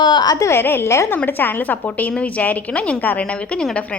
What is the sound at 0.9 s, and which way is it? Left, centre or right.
Speech, left.